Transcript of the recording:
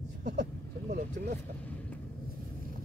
정말 엄청나다.